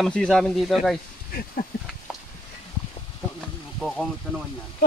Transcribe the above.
Masi sa amin dito, guys. Kukumot na naman yan.